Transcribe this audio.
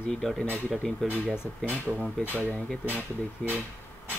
.nic.in पर भी जा सकते हैं। तो होम पेज पर आ जाएंगे तो यहाँ पर देखिए।